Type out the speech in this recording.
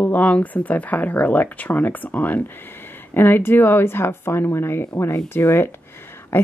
Long since I've had her electronics on. And I do always have fun when I do it. I